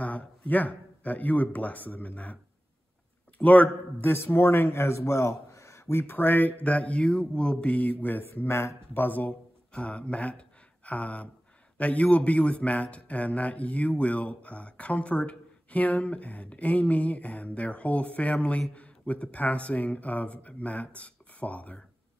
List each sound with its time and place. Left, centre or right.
0.0 s a sound: left
0.5 s speech: left
3.3 s speech: left
4.0 s a man's voice: left
6.0 s speech: left
6.6 s a man's voice: left
7.7 s speech: left
9.0 s speech: left
9.7 s a man's voice: left